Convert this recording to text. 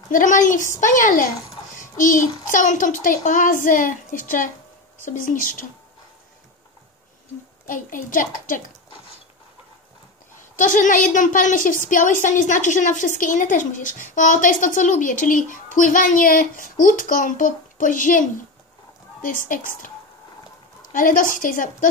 Normalnie wspaniale. I całą tą tutaj oazę jeszcze sobie zniszczę. Ej, ej, Jack, Jack. To, że na jedną palmę się wspiąłeś, to nie znaczy, że na wszystkie inne też musisz. O, to jest to, co lubię, czyli pływanie łódką po ziemi. To jest ekstra. Ale dosyć tej.